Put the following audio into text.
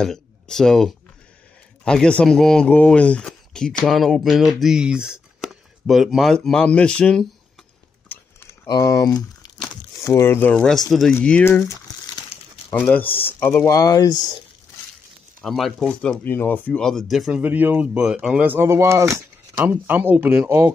Haven't. So I guess I'm going to go and keep trying to open up these. But my mission for the rest of the year, unless otherwise, I might post up, you know, a few other different videos, but unless otherwise, I'm opening all